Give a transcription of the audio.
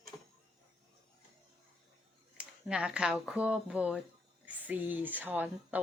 งาขาวคั่วบด 4 ช้อนโต๊ะ